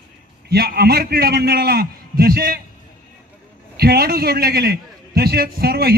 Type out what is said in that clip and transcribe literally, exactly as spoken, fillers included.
या अमर क्रीडा मंडळाला जसे खेळाडू जोडले गेले, तसेच सर्व.